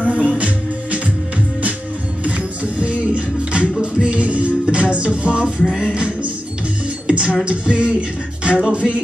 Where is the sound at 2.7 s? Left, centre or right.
Right.